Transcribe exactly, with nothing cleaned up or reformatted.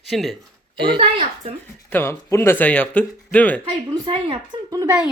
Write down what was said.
Şimdi e, Bunu ben yaptım. Tamam. Bunu da sen yaptın, değil mi? Hayır, bunu sen yaptın. Bunu ben.